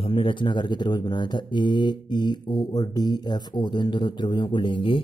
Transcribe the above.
हमने रचना करके त्रिभुज बनाया था AEO और DFO, तो इन दोनों त्रिभुजों को लेंगे।